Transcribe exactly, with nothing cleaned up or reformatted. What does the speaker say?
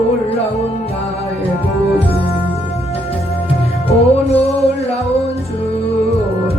놀라운 나의 구주, 오 놀라운 주.